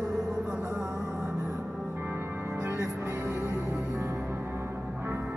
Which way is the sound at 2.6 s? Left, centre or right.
Right.